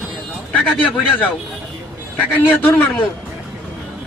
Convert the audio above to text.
টাকা দিয়ে বইরা যাও, টাকা নিয়ে দৌড় মারমু।